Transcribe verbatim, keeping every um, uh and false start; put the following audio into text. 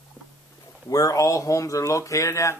Where all homes are located at.